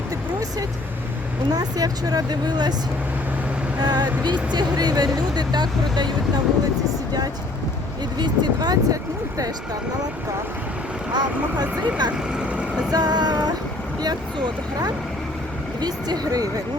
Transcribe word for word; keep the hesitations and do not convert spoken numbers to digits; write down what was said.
Просять. У нас, я вчора дивилась, е, двісті гривень. Люди так продають, на вулиці сидять. І двісті двадцять, ну теж там на латках. А в магазинах за п'ятсот грам двісті гривень. Ну,